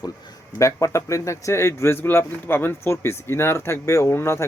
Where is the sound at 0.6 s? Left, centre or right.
Left.